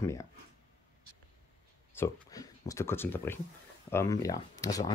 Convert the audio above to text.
Mehr. So, musste kurz unterbrechen. Ja, also.